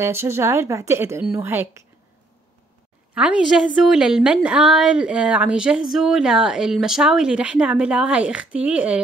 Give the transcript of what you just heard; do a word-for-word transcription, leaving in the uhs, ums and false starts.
شجر، بعتقد انه هيك. عم يجهزوا للمنقل، عم يجهزوا للمشاوي اللي رح نعملها. هاي أختي.